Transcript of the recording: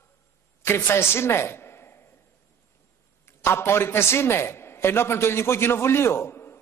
Κρυφές είναι; Απόρριτες είναι ενώπιον του Ελληνικού Κοινοβουλίου;